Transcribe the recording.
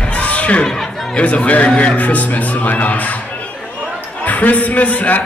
It's true. It was a very weird Christmas in my house. Christmas at